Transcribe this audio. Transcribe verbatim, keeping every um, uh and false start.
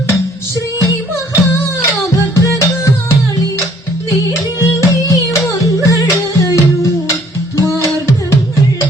ശ്രീ മഹാഭദ്രകാളി നേരിൽ നീ വന്നണയൂ മാർഗങ്ങൾ.